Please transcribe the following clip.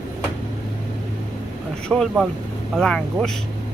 A sorban a lángos.